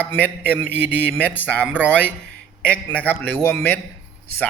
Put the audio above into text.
เม็ด MED เม็ด300 X นะครับหรือว่าเม็ด